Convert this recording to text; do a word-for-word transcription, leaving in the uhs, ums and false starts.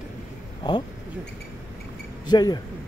آه جاية.